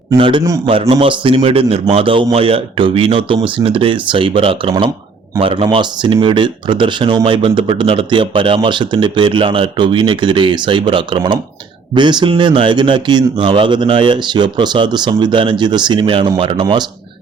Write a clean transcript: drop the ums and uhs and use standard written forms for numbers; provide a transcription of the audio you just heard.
നടനും മരണമാസ് സിനിമയുടെ നിർമ്മാതാവുമായ ടൊവിനോ തോമസിനെതിരെ സൈബർ ആക്രമണം. മരണമാസ് സിനിമയുടെ പ്രദർശനവുമായി ബന്ധപ്പെട്ട് നടത്തിയ പരാമർശത്തിന്റെ പേരിലാണ് ടൊവിനോയ്ക്കെതിരെ സൈബർ ആക്രമണം. ബേസിലിനെ നായകനാക്കി നവാഗതനായ ശിവപ്രസാദ് സംവിധാനം ചെയ്ത സിനിമയാണ് മരണമാസ്.